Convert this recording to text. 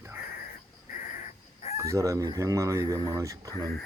그 사람이 100만원, 200만원씩 파는.